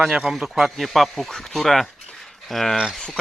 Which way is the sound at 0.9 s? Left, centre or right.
Centre.